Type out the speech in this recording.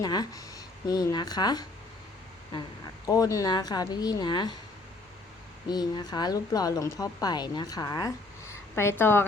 นะ นี่นะคะ ก้นนะคะพี่ๆนะ นี่นะคะ รูปหล่อหลวงพ่อไปนะคะ ไปต่อ